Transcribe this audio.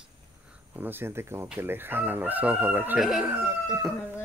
Uno siente como que le jalan los ojos, ¿va, Chele?